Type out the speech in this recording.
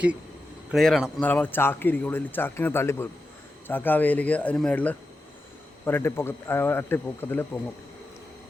Clear ചെയ്യണം. എന്നാലും നമ്മൾ ചാക്കി ഇരിക്കുള്ളൂ. ഇല്ലെങ്കിൽ ചാക്കിങ്ങനെ തള്ളിപ്പോരും. ചാക്ക വേലിക്ക് അതിന് മേളിൽ ഒരട്ടിപ്പൊക്കത്തിൽ പൊങ്ങും.